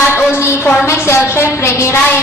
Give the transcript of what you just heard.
Not only for myself, syempre kay Ryan.